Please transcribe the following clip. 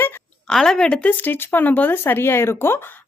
அளவெடுத்து ஸ்டிச் பண்ணும்போது சரியாக இருக்கும்.